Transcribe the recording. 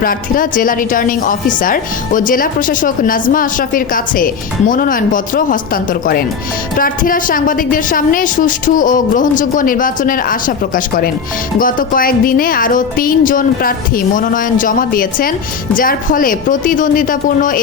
প্রার্থীরা জেলা returning officer ও জেলা প্রশাসক নাজমা আশরাফির কাছে মনোনয়নপত্র হস্তান্তর করেন। প্রার্থীরা সাংবাদিকদের সামনে সুষ্ঠু ও গ্রহণযোগ্য নির্বাচনের আশা প্রকাশ করেন। গত কয়েকদিনে আরও 3 জন প্রার্থী মনোনয়ন জমা দিয়েছেন, যার ফলে প্রতিদ্বন্দ্বিতাপূর্ণ।